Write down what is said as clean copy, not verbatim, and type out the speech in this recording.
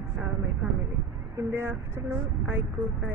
My family. In the afternoon, I cook.